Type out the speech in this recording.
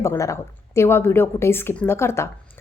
बघणार आहोत. तेव्हा व्हिडिओ कुठेही स्किप न करता.